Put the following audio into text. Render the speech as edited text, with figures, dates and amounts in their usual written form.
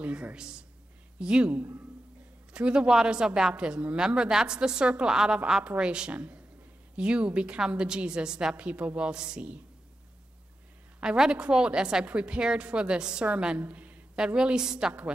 Believers. You, through the waters of baptism, remember that's the circle out of operation. You become the Jesus that people will see. I read a quote as I prepared for this sermon that really stuck with